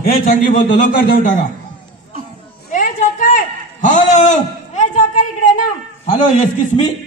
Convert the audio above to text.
हे चांगली बोलतो, लवकर देऊन टाका. ए जोकर. हॅलो. ए जोकर, इकडे ना. Hello, excuse me.